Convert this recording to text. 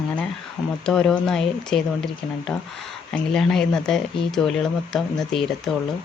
അങ്ങനെ മൊത്തം ഓരോന്നായി ചെയ്തുകൊണ്ടിരിക്കണം കേട്ടോ. എങ്കിലാണ് ഇന്നത്തെ ഈ ജോലികൾ മൊത്തം ഇന്ന് തീരത്തുള്ളൂ.